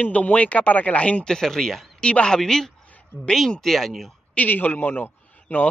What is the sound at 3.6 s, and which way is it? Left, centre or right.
Speech, centre.